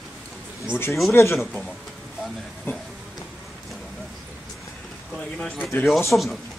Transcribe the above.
Zvuči i uvrijeđeno pomalo. A ne, ne. Ili osobno.